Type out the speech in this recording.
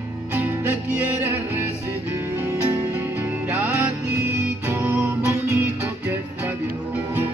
Te quiere recibir a ti como un hijo que extravió.